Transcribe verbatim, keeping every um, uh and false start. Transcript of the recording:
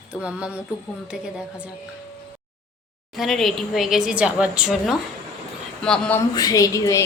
তো মাম্মাম উঠুক ঘুম থেকে, দেখা যাক। এখানে রেডি হয়ে গেছি যাওয়ার জন্য। মাম্মাম রেডি হয়ে।